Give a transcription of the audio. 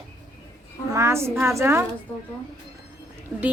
মাছ ভাজা।